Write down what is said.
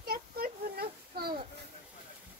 تاكل.